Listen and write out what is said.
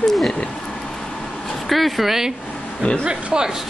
Excuse me. Yes? A bit close.